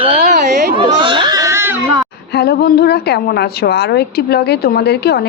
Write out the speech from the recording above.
Hello বন্ধুরা, কেমন আছো? আরও একটি ব্লগে তোমাদেরকে অনেক।